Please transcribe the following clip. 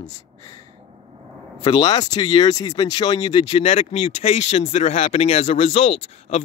For the last 2 years, he's been showing you the genetic mutations that are happening as a result of